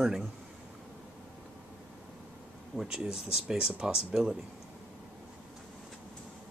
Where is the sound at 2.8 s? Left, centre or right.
Centre.